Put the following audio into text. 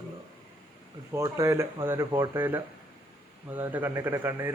ഒരു ഫോട്ടോയിൽ, മാതാവിന്റെ ഫോട്ടോയിൽ മാതാവിന്റെ കണ്ണിൽ കൂടെ കണ്ണീര്.